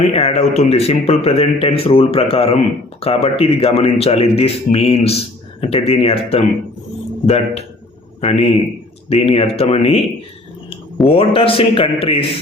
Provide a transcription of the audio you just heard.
Add అవుతుంది simple present tense rule ప్రకారం. కాబట్టి ఇది గమనించాలి. This means అంటే దీని అర్థం, దట్ అని, దీని అర్థమని. Voters in countries.